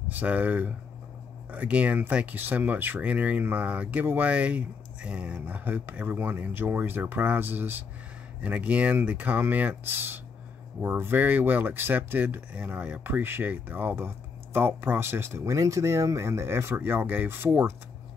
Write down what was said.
So again, thank you so much for entering my giveaway, and I hope everyone enjoys their prizes. And again, the comments were very well accepted, and I appreciate all the thought process that went into them and the effort y'all gave forth.